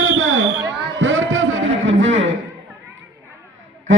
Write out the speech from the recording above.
आहे. थोडक्यासाठी.